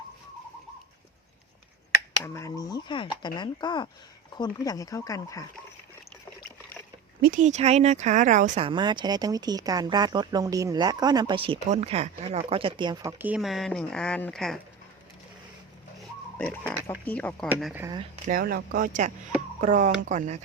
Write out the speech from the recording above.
ประมาณนี้ค่ะ จากนั้นก็คนทุกอย่างให้เข้ากันค่ะ วิธีใช้นะคะเราสามารถใช้ได้ทั้งวิธีการราดรดลงดิน และก็นำไปฉีดพ่นค่ะ แล้วเราก็จะเตรียมฟอกกี้มา 1 อันค่ะ เปิดฝาฟอกกี้ออกก่อนนะคะ แล้วเราก็จะกรองก่อนนะคะ